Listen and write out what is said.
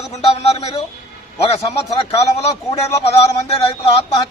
ఉన్నారు మీరు. ఒక సంవత్సర కాలంలో కూడేరులో 16 మంది రైతులు ఆత్మహత్య.